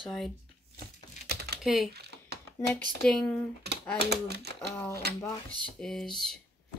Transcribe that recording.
Side. Okay, next thing I will unbox is